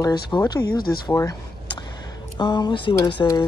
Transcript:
But what you use this for? Let's see what it says.